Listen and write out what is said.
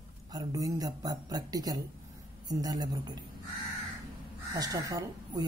For doing the practical in the laboratory. First of all, we